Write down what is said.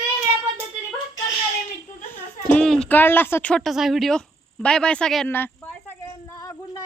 वेगळ्या पद्धतीने भात करणार आहे मी, तू तसं. काढला असा छोटासा video. Bye bye सगळ्यांना. बाय सगळ्यांना, गुड.